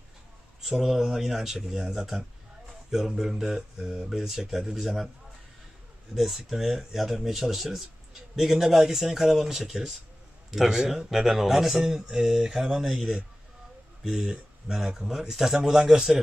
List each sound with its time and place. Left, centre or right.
0.7 s speech: centre
6.1 s speech: centre; by 14.4 s right
14.7 s speech: centre